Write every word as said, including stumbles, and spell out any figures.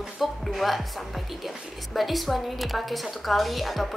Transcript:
Untuk dua sampai tiga piece. But this one ini dipakai satu kali ataupun.